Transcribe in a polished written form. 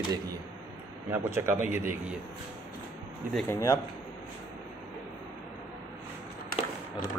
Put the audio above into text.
देखिए मैं आपको चेक कराता हूँ, ये देखिए, ये देखेंगे आप।